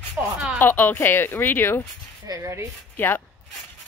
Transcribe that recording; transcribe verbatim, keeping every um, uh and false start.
Oh, okay, redo. Okay, ready? Yep.